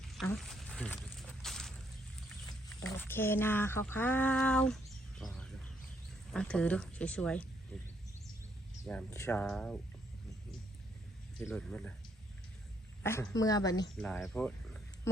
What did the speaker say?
เอา ดอกแคนาขาวๆ เอาถือดูสวย ยามเช้า ที่หล่นหมดเลย ๆ ไปเมื่อบัดนี้ หลายโพด